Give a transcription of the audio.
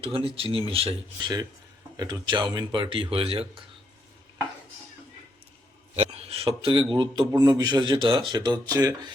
একটুখানি চিনি মিশাই, সে একটু চাউমিন পার্টি হয়ে যাক। সবথেকে গুরুত্বপূর্ণ বিষয় যেটা, সেটা হচ্ছে